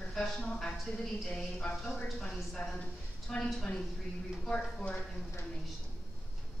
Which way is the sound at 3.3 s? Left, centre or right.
Centre.